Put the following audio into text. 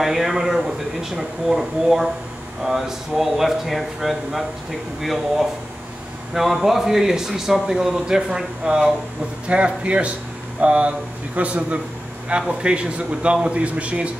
Diameter with an 1.25 inch bore. This is all left-hand thread, not to take the wheel off. Now above here you see something a little different with the Taft Pierce because of the applications that were done with these machines.